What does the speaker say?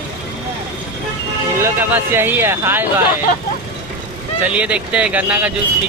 इन लोग का बस यही है, हाय बाय। चलिए देखते हैं गन्ना का जूस पी।